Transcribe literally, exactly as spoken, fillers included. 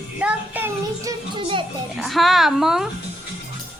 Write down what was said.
डॉक्टरनी चुच्चू देते. हां, मग?